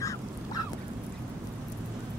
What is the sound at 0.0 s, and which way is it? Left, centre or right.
Duck, left.